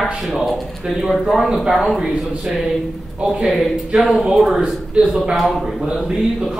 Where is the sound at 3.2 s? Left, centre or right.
Centre.